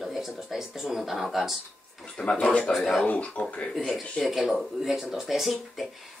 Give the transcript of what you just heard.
19 ja sitten sunnuntaina on kanssa. Onko tämä torstai ihan uusi kokeilu? Kello 19 ja sitten.